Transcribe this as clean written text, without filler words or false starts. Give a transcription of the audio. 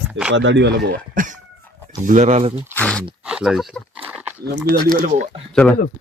ते पहा दाढीवाला बाबा. ब्लर आला तर दिसला, दिसला. लंबी दाढीवाला बाबा. चला.